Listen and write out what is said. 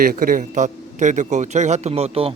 예, 그래. 다 됐고 저희 하여튼 뭐 또.